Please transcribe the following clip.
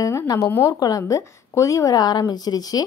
நம்ம மோர் குழம்பு கொதி வர ஆரம்பிச்சிருச்சு.